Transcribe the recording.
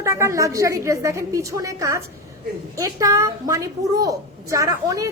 টাকার luxury dress. দেখেন পিছনে কাজ, এটা মানে পুরো যারা অনেক।